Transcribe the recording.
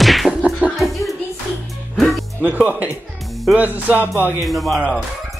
Dude, these Nicole, who has a softball game tomorrow?